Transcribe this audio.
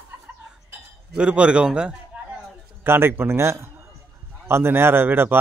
விருப்பம் இருக்கவங்க காண்டாக்ட் பண்ணுங்கள். வந்து நேராக வீடை.